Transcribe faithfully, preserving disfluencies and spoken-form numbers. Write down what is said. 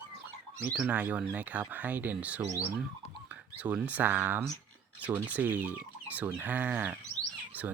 มิถุนายนนะครับให้เด่น ศูนย์ ศูนย์ สาม ศูนย์ สี่ ศูนย์ ห้า